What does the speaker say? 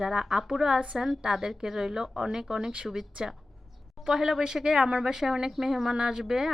যারা আপুরা আছেন তাদেরকে রইল অনেক অনেক শুভেচ্ছা। পহেলা বৈশাখে আমার বাসায় অনেক মেহমান আসবে।